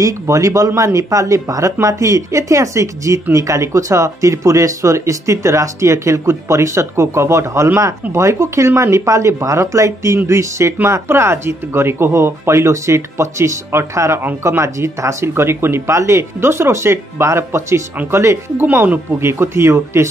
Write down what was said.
लिग भलिबलमा नेपालले भारतमाथि ऐतिहासिक जित निकालेको छ। त्रिपुरेश्वर स्थित राष्ट्रिय खेलकुद परिषदको कबड हलमा भएको खेलमा नेपालले भारतलाई 3-2 सेटमा पराजित गरेको हो। पहिलो सेट 25-18 अङ्कमा जित हासिल गरेको नेपालले दोस्रो सेट 12-25 अङ्कले गुमाउनु पुगेको थियो।